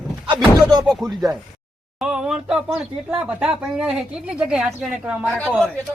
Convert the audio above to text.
આ બીજો ચોપો ખુલી જાય. ઓણ તો પણ કેટલા બધા પૈણા છે, કેટલી જગ્યાએ હાથ ગણે કરવા મારે કહો હવે.